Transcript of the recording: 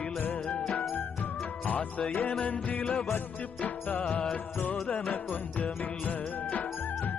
ஆசைய நெஞ்சில வச்சு புட்டா சோதனை கொஞ்சமில்ல.